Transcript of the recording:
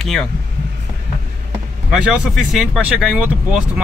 Aqui, ó. Mas já é o suficiente para chegar em outro posto.